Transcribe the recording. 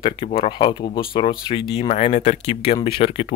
تركيب ورحات وبوسترات 3D. معانا تركيب جنب شركة.